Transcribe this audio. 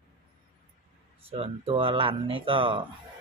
ส่วนตัว run นี่ก็